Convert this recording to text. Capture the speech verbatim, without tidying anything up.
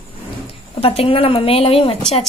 இப்போ பார்த்தீங்கன்னா நம்ம மேலேயும் வச்சாச்சு.